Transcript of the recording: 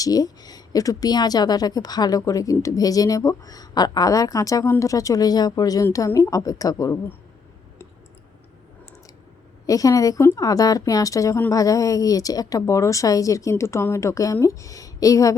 একটু পেঁয়াজ আদাটাকে ভালো করে কিন্তু ভেজে নেব। আর আদার কাঁচা গন্ধটা চলে যাওয়া পর্যন্ত আমি অপেক্ষা করব। এখানে দেখুন আদা আর পেঁয়াজটা যখন ভাজা হয়ে গিয়েছে, একটা বড় সাইজের কিন্তু টমেটোকে আমি এইভাবে।